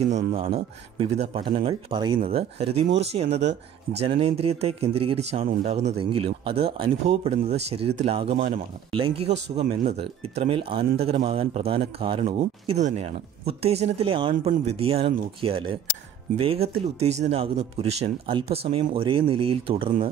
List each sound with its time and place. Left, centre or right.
0.1 s speech: right